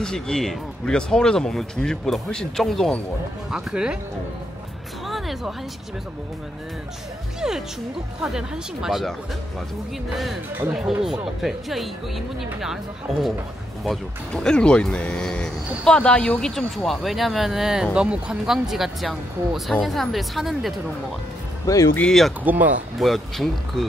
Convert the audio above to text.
한식이 우리가 서울에서 먹는 중식보다 훨씬 정성한 것 같아. 아, 그래? 어. 서안에서 한식집에서 먹으면은 특유의 중국화된 한식 맛이 있거든? 맞아. 여기는 완전 한국 맛 같아. 그냥 이거 이모님이 그냥 안에서 하고 어, 맞아. 쪼개주가 있네. 오빠, 나 여기 좀 좋아. 왜냐면은 너무 관광지 같지 않고 상해 사람들이 사는 데 들어온 것 같아. 그래, 여기 야 그것만 뭐야 중 그.